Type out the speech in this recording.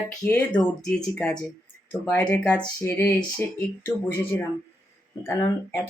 খেয়ে দৌড় দিয়েছি কাজে। তো বাইরে কাজ সেরে এসে একটু বসেছিলাম, কারণ এত।